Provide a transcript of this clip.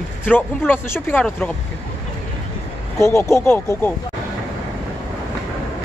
홈플러스 쇼핑하러 들어가 볼게요. Go go go go go go.